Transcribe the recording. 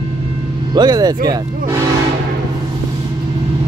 Look at this guy.